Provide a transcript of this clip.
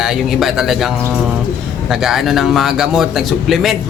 Yung iba talagang nag-aano ng mga gamot, nag-supplement.